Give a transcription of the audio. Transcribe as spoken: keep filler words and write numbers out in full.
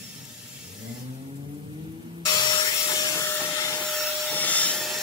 (no speech)